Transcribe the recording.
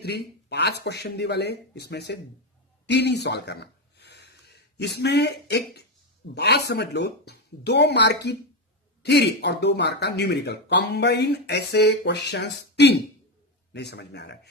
3, 5 question दिए वाले, इसमें से 3 ही सॉल्व करना। इसमें एक बात समझ लो, 2 मार्क की थ्योरी और 2 मार्क का न्यूमेरिकल, कंबाइन ऐसे क्वेश्चंस 3। नहीं समझ में आ रहा है।